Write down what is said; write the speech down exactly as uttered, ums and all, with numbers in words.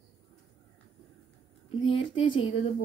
നേരത്തെ ചെയ്തതുപോലെ.